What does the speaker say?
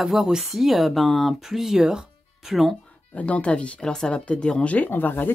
Avoir aussi plusieurs plans dans ta vie. Alors ça va peut-être déranger, on va regarder.